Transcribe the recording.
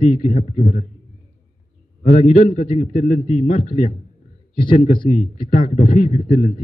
Ki hep ki barit. Lada ngi don ka jingpyntip lynti markylliang, shisien ka sngi kita kiba phi pyntin lynti.